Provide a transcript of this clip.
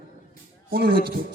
অনুরোধ করছি।